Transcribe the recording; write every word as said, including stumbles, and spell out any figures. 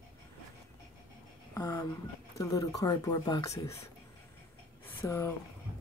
Um, the little cardboard boxes. So.